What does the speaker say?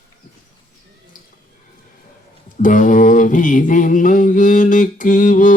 தாவீதின் மகனுக்கு.